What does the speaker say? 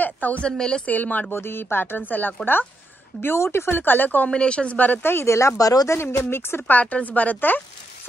1000 ಮೇಲೆ ಸೇಲ್ ಮಾಡ್ಬೋದು. ಈ ಪ್ಯಾಟರ್ನ್ಸ್ ಎಲ್ಲ ಕೂಡ beautiful colour combinations ಬರುತ್ತೆ. ಇದೆಲ್ಲ ಬರೋದೇ ನಿಮಗೆ ಮಿಕ್ಸ್ಡ್ ಪ್ಯಾಟರ್ನ್ಸ್ ಬರುತ್ತೆ.